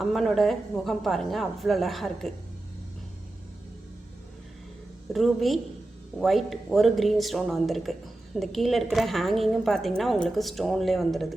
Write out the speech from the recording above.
அம்மனோட முகம் பாருங்கள், அவ்வளோ அழகாக இருக்குது. ரூபி ஒயிட் ஒரு க்ரீன் ஸ்டோன் வந்திருக்கு. இந்த கீழே இருக்கிற ஹேங்கிங்கும் பார்த்தீங்கன்னா உங்களுக்கு ஸ்டோன்லேயே வந்துடுது.